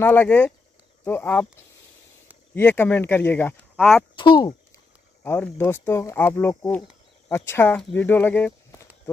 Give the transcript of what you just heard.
ना लगे तो आप ये कमेंट करिएगा आथू। और दोस्तों आप लोग को अच्छा वीडियो लगे तो।